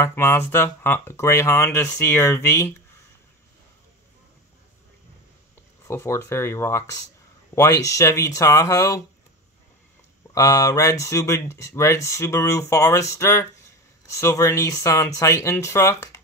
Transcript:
Black Mazda, gray Honda CR-V. Full Ford Fury rocks. White Chevy Tahoe. Red Subaru Forester. Silver Nissan Titan truck.